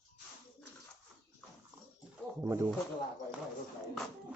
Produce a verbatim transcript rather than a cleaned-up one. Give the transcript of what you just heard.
มาดู